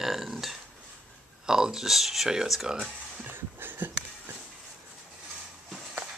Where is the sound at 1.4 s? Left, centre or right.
Centre.